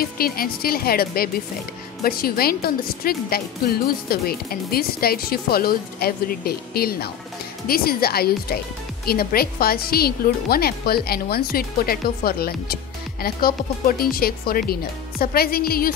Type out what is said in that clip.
15 and still had a baby fat, but she went on the strict diet to lose the weight, and this diet she follows every day till now. This is the Aayu's diet. In a breakfast, she include one apple and one sweet potato for lunch and a cup of a protein shake for a dinner. Surprisingly, you